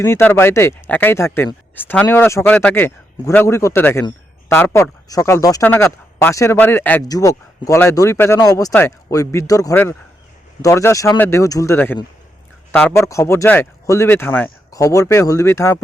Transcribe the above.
তিনি তার বাড়িতে একাই থাকতেন। স্থানীয়রা সকালে তাকে ঘোরাঘুরি করতে দেখেন। তারপর সকাল 10টা নাগাদ পাশের বাড়ির এক যুবক গলায় দড়ি পেঁচানো অবস্থায় ওই বৃদ্ধর ঘরের দরজার সামনে দেহ ঝুলতে দেখেন। তারপর খবর যায় হলদিবাড়ি থানায়। খবর পেয়ে হলদিবাড়ি থানা।